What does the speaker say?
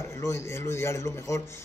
Es lo ideal, es lo mejor.